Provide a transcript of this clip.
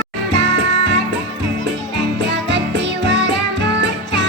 त्यांच्या गच्चीवर मोरछाप.